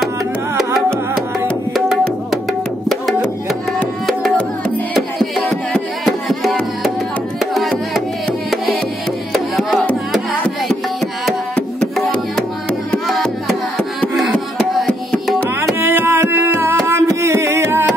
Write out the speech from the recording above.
अरे अल्लाह।